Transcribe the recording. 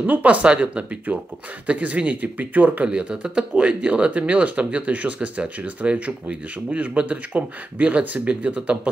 Ну, посадят на пятерку. Так извините, пятерка лет, это такое дело, это мелочь, там где-то еще скостят, через троячок выйдешь. И будешь бодрячком бегать себе где-то там по